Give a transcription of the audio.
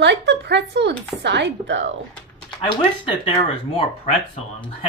I like the pretzel inside though. I wish that there was more pretzel and